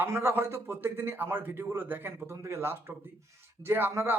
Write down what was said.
আপনারা হয়তো প্রত্যেকদিনই আমার ভিডিওগুলো দেখেন প্রথম থেকে লাস্ট অবধি, যে আপনারা।